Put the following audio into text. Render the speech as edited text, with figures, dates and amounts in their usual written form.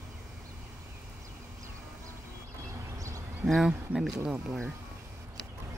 Well, maybe it's a little blur.